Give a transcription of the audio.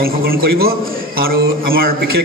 অংশগ্ৰহণ কৰিব আৰু আমাৰ বিশেষ।